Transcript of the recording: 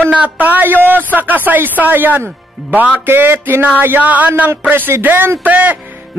Na tayo sa kasaysayan. Bakit hinahayaan ng presidente